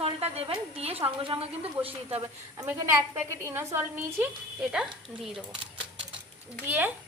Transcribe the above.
সল্টটা দেবেন, দিয়ে সঙ্গে সঙ্গে কিন্তু বসিয়ে দিতে হবে। আমি এখানে এক প্যাকেট ইনো সল্ট নিয়েছি, এটা দিয়ে দেবো। দিয়ে।